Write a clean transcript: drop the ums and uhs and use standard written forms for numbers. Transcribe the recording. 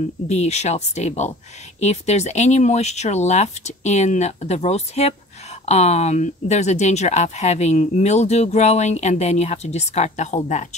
be shelf stable. If there's any moisture left in the rosehip, there's a danger of having mildew growing, and then you have to discard the whole batch.